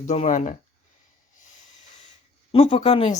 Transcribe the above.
До мене. Ну, поки не.